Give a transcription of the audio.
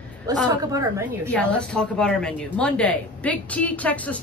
Let's talk about our menu. Yeah, let's talk about our menu. Monday, Big T Texas.